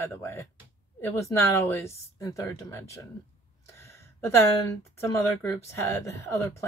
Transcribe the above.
By the way. It was not always in third dimension. But then some other groups had other plans.